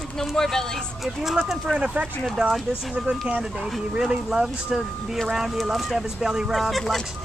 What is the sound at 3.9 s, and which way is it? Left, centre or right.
Speech, centre.